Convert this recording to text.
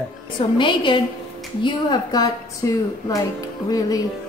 So Megan, you have got to like really.